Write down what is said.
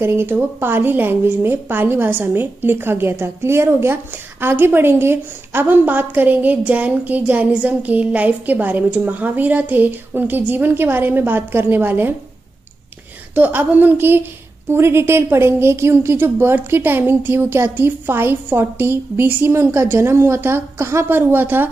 करेंगे तो वो पाली लैंग्वेज में, पाली भाषा में लिखा गया था। क्लियर हो गया। आगे बढ़ेंगे, अब हम बात करेंगे जैन के, जैनिज्म की लाइफ के बारे में, जो महावीरा थे उनके जीवन के बारे में बात करने वाले हैं। तो अब हम उनकी पूरी डिटेल पढ़ेंगे कि उनकी जो बर्थ की टाइमिंग थी वो क्या थी। 540 BC में उनका जन्म हुआ था। कहाँ पर हुआ था?